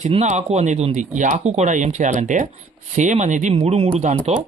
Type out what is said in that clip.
చిన్న ఆకు అనేది ఉంది. ఈ ఆకు కూడా ఏం చేయాలంటే సేమ్ అనేది 3 3 దాంతో.